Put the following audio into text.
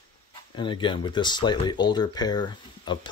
And again, with this slightly older pair of